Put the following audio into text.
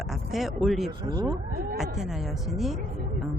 앞에 올리브 아테나 여신이.